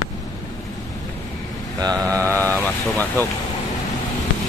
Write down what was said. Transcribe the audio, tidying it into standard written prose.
Kita masuk.